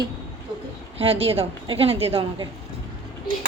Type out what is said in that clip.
হ্যাঁ, দিয়ে দাও, এখানে দিয়ে দাও আমাকে।